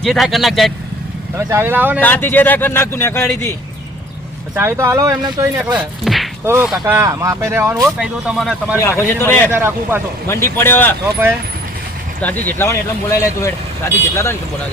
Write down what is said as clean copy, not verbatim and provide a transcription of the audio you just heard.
જે થાય કર નાખ જાય. તમે ચાવી લાવો ને. તાથી જે થાય કર નાખ, તું નેકળી હતી. ચાવી તો હાલો, એમને તોય નીકળે તો કાકા માપે રહેવાનું હો, કહી દઉં તમને, તમારી એ આખો જતો રે. મર્યાદા રાખવું પાછો. મંડી પડ્યો હવે. તો ભાઈ. તાથી જેટલા હોય ને એટલા બોલાવી લે તું હેડ. તાથી જેટલા થાય ને એટલા બોલાવી લે.